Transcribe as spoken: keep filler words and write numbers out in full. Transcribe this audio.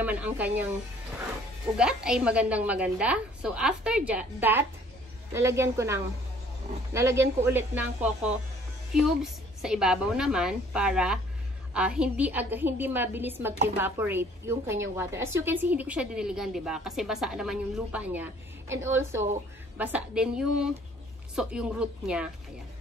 Naman ang kanyang ugat ay magandang maganda. So after that, lalagyan ko ng lalagyan ko ulit ng coco cubes sa ibabaw naman para uh, hindi ag hindi mabilis mag-evaporate yung kanyang water. As you can see, hindi ko siya diniligan, 'di ba? Kasi basa naman yung lupa niya. And also, basa din yung so yung root niya. Ayan.